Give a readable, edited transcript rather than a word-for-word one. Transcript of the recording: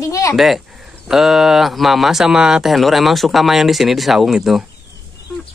Dek, Mama sama Teh Nur emang suka main di sini di saung gitu.